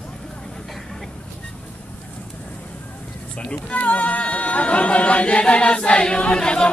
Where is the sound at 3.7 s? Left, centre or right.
Left.